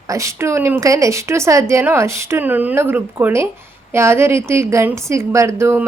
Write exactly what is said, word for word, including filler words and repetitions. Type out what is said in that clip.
ಅಷ್ಟು ನಿಮ್ಮ ಕೈಲಿ ಎಷ್ಟು ಸಾಧ್ಯನೋ ಅಷ್ಟು ನುಣ್ಣಗೆ ರುಬ್ಕೊಳ್ಳಿ. ಯಾವುದೇ ರೀತಿ ಗಂಟು ಸಿಗಬಾರ್ದು.